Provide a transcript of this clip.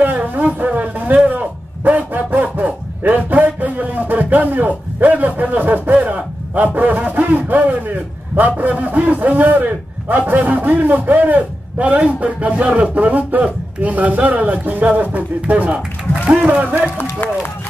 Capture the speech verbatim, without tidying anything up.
El uso del dinero poco a poco, el trueque y el intercambio es lo que nos espera. A producir, jóvenes, a producir, señores, a producir, mujeres, para intercambiar los productos y mandar a la chingada este sistema. ¡Viva México!